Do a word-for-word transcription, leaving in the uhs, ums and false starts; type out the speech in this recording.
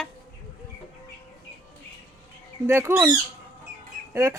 দেখুন এদের।